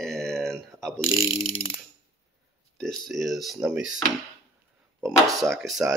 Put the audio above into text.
And I believe this is, let me see what my socket size.